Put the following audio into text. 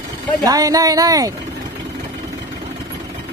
Naik, naik, naik.